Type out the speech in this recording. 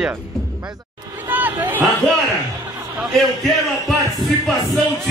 Agora, eu quero a participação de